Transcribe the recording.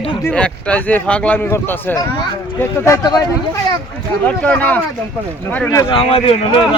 একটাই যে ফাগলামি করতেছে।